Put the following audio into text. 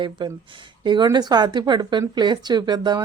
అయిపోయింది. ఇగోండి స్వాతి పడిపోయిన ప్లేస్ చూపిద్దాం.